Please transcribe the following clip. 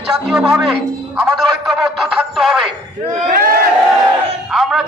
জাতীয়ভাবে আমাদের ঐক্যবদ্ধ থাকতে হবে। আমরা।